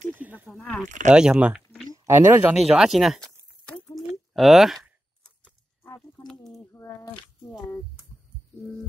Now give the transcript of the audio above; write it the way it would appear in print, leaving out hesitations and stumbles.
Yog mas. Nej lub zos ni zos dab tsi na?